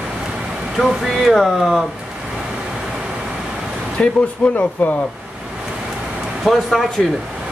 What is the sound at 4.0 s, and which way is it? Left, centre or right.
Speech, left.